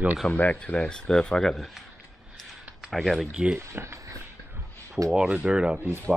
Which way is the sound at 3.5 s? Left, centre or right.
Right.